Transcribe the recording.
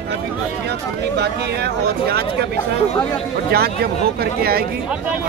अभी गुत्थियाँ खुलनी बाकी है और जांच का विषय, और जांच जब हो करके आएगी।